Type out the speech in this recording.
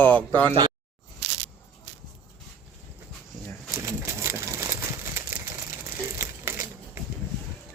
อกตอนนี้